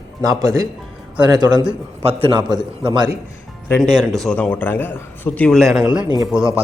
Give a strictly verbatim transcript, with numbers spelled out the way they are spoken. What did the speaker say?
நாற்பது, அதனைத் தொடர்ந்து பத்து நாற்பது, இந்த மாதிரி ரெண்டே ரெண்டு ஷோ தான் ஓட்டுறாங்க. சுற்றி உள்ள இடங்களில் நீங்கள் பொதுவாக.